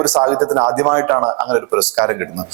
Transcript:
ഒരു സാഹിത്യത്തിന് ആദ്യമായിട്ടാണ് അങ്ങനെ ഒരു പുരസ്കാരം കിട്ടുന്നത്.